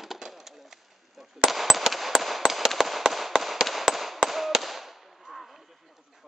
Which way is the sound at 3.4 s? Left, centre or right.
Centre.